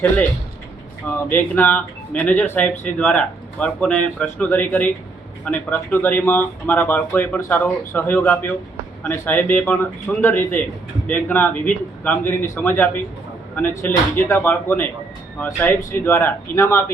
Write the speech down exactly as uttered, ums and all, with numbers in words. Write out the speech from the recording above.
છેલ્લે અ, બેંકના મેનેજર સાહેબશ્રી દ્વારા બાળકોને પ્રશ્નોત્તરી કરી અને પ્રશ્નોત્તરીમાં અમારા બાળકોએ પણ સારો સહયોગ આપ્યો અને સાહેબે પણ સુંદર રીતે બેંકના વિવિધ કામગીરીની સમજ આપી અને છેલ્લે વિજેતા બાળકોને અ, સાહેબશ્રી દ્વારા ઇનામ આપી.